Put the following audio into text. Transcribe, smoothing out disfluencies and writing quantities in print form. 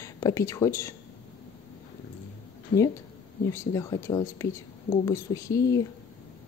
Попить хочешь? Нет? Мне всегда хотелось пить. Губы сухие.